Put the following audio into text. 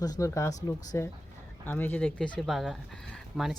সুন্দর গাছ লুকছে। আমি এসে দেখতেছি বাগান মানে।